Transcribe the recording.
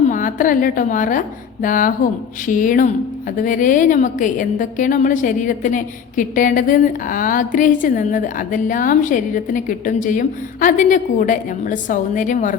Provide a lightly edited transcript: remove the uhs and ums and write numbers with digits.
മാത്രമല്ല കേട്ടോ മാറുക, ദാഹവും ക്ഷീണവും അതുവരെ നമുക്ക് എന്തൊക്കെയാണ് നമ്മൾ ശരീരത്തിന് കിട്ടേണ്ടത് ആഗ്രഹിച്ച് നിന്നത് അതെല്ലാം ശരീരത്തിന് കിട്ടും ചെയ്യും. അതിന്റെ കൂടെ നമ്മൾ സൗന്ദര്യം.